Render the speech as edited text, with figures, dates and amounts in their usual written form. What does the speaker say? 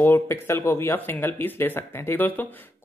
और पिक्सल को भी आप सिंगल पीस ले सकते हैं। ठीक दोस्तों।